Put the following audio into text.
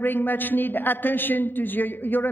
Bring much needed attention to the European.